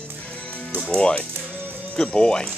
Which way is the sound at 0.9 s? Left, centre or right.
Left.